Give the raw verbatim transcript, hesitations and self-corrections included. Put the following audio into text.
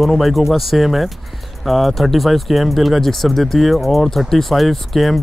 दोनों बाइकों का सेम है। Thirty five K M P L का जिक्सर देती है और thirty five K M.